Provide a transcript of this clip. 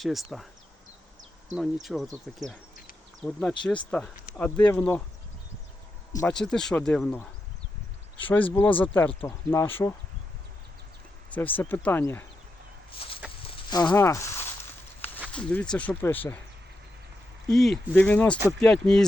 Чиста. Ну нічого то таке. Одна чиста, а дивно. Бачите, що дивно? Щось було затерто. Нащо? Це все питання. Ага. Дивіться, що пише. І 95.